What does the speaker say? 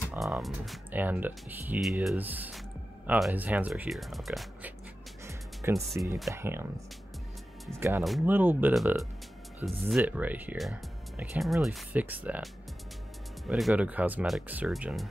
And he is, oh, his hands are here. Okay. Couldn't see the hands. He's got a little bit of a zit right here. I can't really fix that. Better go to cosmetic surgeon.